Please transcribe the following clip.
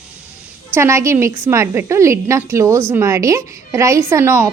ಚೆನ್ನಾಗಿ ಮಿಕ್ಸ್ ಮಾಡಿಬಿಟ್ಟು ಲಿಡ್ನ ಕ್ಲೋಸ್ ಮಾಡಿ ರೈಸನ್ನು.